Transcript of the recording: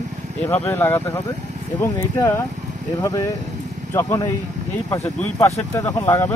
এভাবে লাগাতে হবে। এবং এইটা এভাবে যখন এই পাশে দুই পাশেরটা যখন লাগাবেন।